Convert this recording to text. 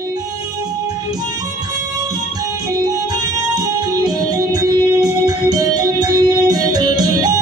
(no speech)